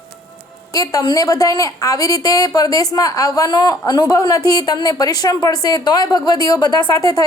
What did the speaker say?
કે તમને બધાને આવી રીતે પરદેશમાં આવવાનો અનુભવ નથી, તમને પરિશ્રમ પડશે, તોય ભગવદીઓ બધા સાથે.